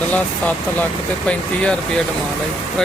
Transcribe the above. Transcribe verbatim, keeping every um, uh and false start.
ست لکھ تے پینتی ہزار روپے ڈیمانڈ ہے جی۔